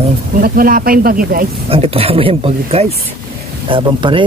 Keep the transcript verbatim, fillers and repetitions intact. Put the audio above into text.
Hanggat wala pa yung bagyo, guys. Hanggat wala pa yung bagyo, guys. Laban pa rin.